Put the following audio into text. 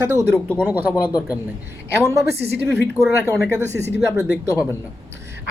সাথে অতিরিক্ত কোনো কথা বলার দরকার নেই। এমনভাবে সিসিটিভি ফিট করে রাখে, অনেক ক্ষেত্রে সিসিটিভি আপনি দেখতেও পাবেন না।